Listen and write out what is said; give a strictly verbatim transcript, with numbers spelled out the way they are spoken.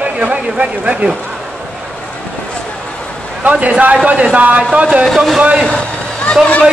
Thank you, thank you, thank you, thank you。多謝晒，多謝晒，多謝東區東區。